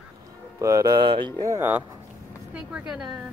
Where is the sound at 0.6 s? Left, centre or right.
Right.